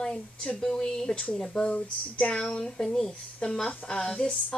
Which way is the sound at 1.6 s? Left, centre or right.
Left.